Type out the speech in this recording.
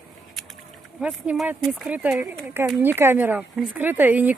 Вас снимает не скрытая, не камера, не скрытая и не.